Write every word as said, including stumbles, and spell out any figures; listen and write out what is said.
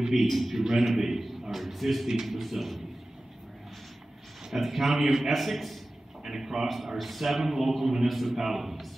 Be to renovate our existing facilities. At the County of Essex and across our seven local municipalities.